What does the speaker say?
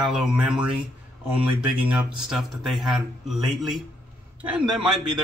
Shallow memory, only bigging up the stuff that they had lately. And that might be their